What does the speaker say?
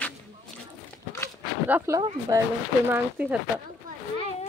रख लो बैग में, फिर मांगती है तो।